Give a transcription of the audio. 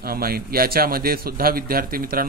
Amine. याच्यामध्ये सुद्धा विद्यार्थी मित्रांनो.